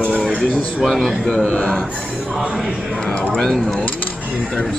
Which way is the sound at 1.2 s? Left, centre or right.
Left.